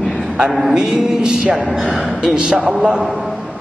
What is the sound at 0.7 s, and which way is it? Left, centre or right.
A man's voice, centre.